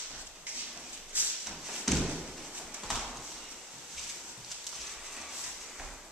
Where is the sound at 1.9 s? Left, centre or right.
Centre.